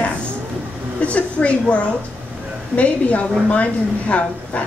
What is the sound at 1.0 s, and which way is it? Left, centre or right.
A woman's voice, left.